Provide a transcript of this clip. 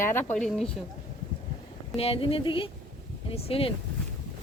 এরা পড়ে নিশো। নিয়ে দিন এদিকে ছিঁড়েন।